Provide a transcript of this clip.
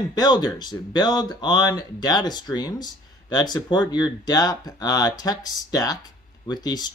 Builders, build on data streams that support your dApp tech stack with the